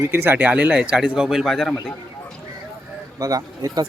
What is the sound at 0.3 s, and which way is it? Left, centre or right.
Speech, right.